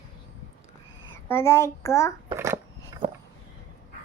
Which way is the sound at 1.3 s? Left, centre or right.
Centre.